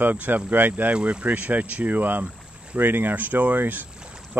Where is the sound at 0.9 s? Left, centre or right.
Right.